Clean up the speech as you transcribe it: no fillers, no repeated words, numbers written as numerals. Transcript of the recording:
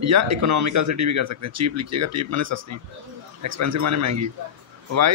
या economical city भी कर सकते हैं। चीप लिखिएगा, चीप माने सस्ती, एक्सपेंसिव माने महंगी। वाई।